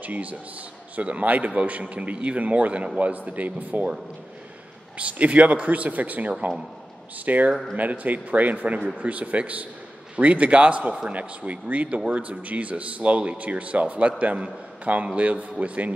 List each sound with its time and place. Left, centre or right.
0.0 s speech: right
4.9 s speech: right